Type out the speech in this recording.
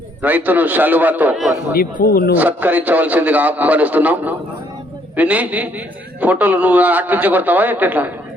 రైతును శాలువాతో సత్కరించవలసిందిగా ఆహ్వానిస్తున్నాం. విని ఫోటోలు నువ్వు ఆటించ కొడతావా ఎట్లా?